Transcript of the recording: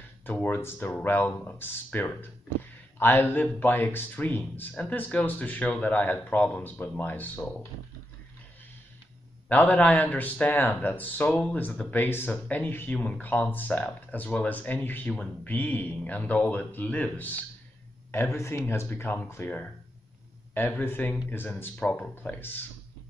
towards the realm of spirit. I lived by extremes, and this goes to show that I had problems with my soul. Now that I understand that soul is at the base of any human concept, as well as any human being and all that lives, everything has become clear. Everything is in its proper place.